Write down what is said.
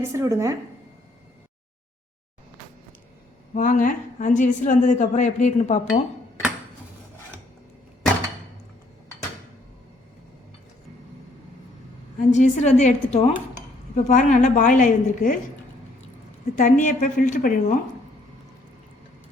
Whistle விடுங்க. வாங்க, 5 whistle வந்ததுக்கப்புறம் எப்படி இருக்குன்னு பார்ப்போம். 5 விசில் வந்து எடுத்துட்டோம். இப்போ பாருங்கள், நல்லா பாயில் ஆகி வந்திருக்கு. இந்த தண்ணியை இப்போ ஃபில்ட்ரு பண்ணிடுவோம்.